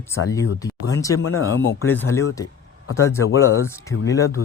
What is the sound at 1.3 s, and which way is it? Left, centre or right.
Speech, left.